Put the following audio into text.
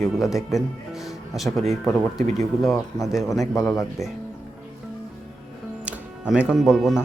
ভিডিওগুলো দেখবেন। আশা করি পরবর্তী ভিডিওগুলো আপনাদের অনেক ভালো লাগবে। আমি এখন বলবো না।